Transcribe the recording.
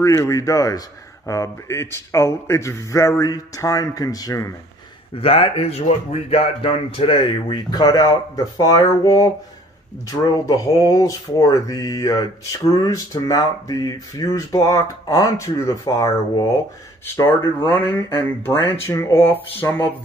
Really does. It's very time consuming. That is what we got done today. We cut out the firewall, drilled the holes for the screws to mount the fuse block onto the firewall, started running and branching off some of